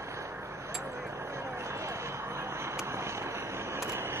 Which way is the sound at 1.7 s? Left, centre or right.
Right.